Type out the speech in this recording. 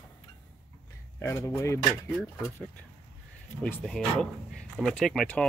Out of the way a bit here, perfect. At least the handle. I'm going to take my